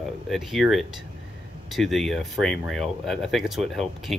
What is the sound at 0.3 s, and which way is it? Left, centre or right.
Speech, centre.